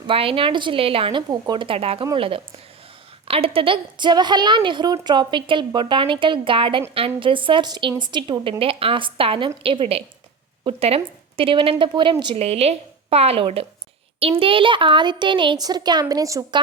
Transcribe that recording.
വയനാട് ജില്ലയിലാണ് പൂക്കോട് തടാകമുള്ളത്. അടുത്തത് Jawaharlal Nehru tropical botanical garden and research ഇൻസ്റ്റിറ്റ്യൂട്ടിന്റെ ആസ്ഥാനം എവിടെ? ഉത്തരം തിരുവനന്തപുരം ജില്ലയിലെ പാലോട്. ഇന്ത്യയിലെ ആദ്യത്തെ നേച്ചർ ക്യാമ്പിന് ചുക്കാൻ